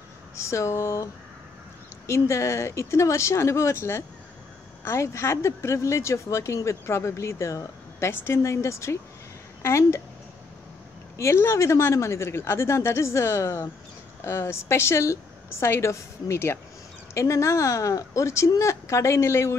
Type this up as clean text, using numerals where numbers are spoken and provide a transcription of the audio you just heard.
So இந்த இத்தனை வருஷம் அனுபவத்தில் I've had the privilege of working with probably the best in the industry and எல்லா விதமான மனிதர்கள். அதுதான், that is the special side of media. என்னென்னா, ஒரு சின்ன கடைநிலை.